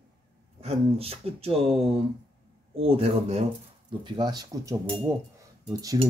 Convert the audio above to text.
한 19.5 되겠네요. 높이가 19.5고 지름.